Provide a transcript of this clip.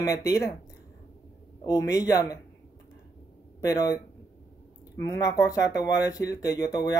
Me tiren, humíllame. Pero una cosa te voy a decir, que yo te voy a